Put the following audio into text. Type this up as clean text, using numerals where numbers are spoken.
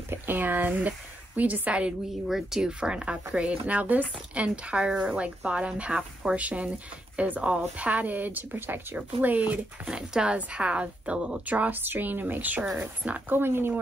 And we decided we were due for an upgrade. Now this entire like bottom half portion is all padded to protect your blade, and it does have the little drawstring to make sure it's not going anywhere.